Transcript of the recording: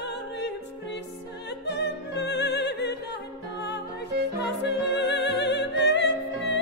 Im sprießenden Blütlein weich, das Leben.